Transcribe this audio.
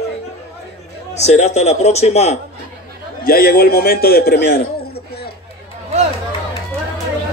Será hasta la próxima. Ya llegó el momento de premiar.